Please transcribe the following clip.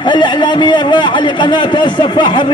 الإعلامية الرائعة لقناة السفاح.